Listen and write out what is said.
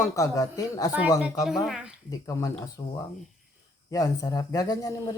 Ang kagatin, aswang ka ba? Di ka man aswang. Yan, sarap. Gaganyanin mo.